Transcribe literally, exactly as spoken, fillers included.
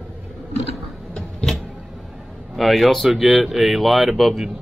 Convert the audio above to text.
Uh, you also get a light above the